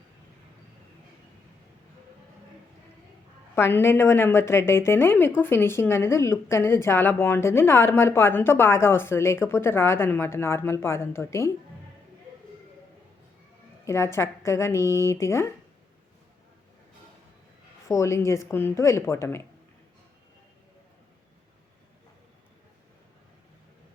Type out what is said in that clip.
12వ number thread అయితేనే మీకు finishing అనేది, లుక్ అనేది చాలా బాగుంటుంది. నార్మల్ పాదంతో బాగా వస్తుంది, లేకపోతే రాదనమాట నార్మల్ పాదంతో. ఇలా చక్కగా నీట్గా ఫోల్డింగ్ చేసుకుంటూ వెళ్ళిపోవటమే.